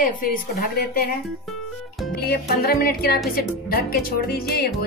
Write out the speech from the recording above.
फिर इसको ढक देते हैं। लिए 15 मिनट के लिए आप इसे ढक के छोड़ दीजिए, ये हो।